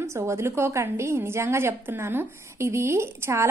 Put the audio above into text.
So వదులుకోకండి, నిజంగా చెప్తున్నాను, ఇది చాలా.